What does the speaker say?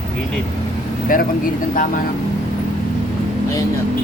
Gilid. Pero pang gilid ng tama, no? Ayan yan.